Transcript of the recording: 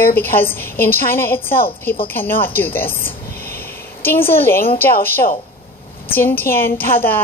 Because in China itself, people cannot do this. 丁子霖教授，今天他的。